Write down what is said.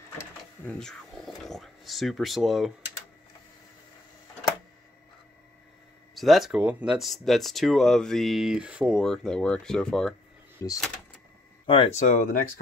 And super slow. So that's cool. That's two of the four that work so far. Just all right. So the next